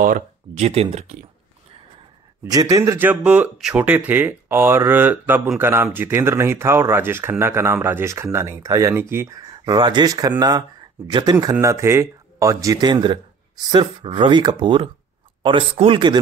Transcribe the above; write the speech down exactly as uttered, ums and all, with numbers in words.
और जितेंद्र की। जितेंद्र जब छोटे थे और तब उनका नाम जितेंद्र नहीं था और राजेश खन्ना का नाम राजेश खन्ना नहीं था, यानी कि राजेश खन्ना जतिन खन्ना थे और जितेंद्र सिर्फ रवि कपूर। और स्कूल के दिनों।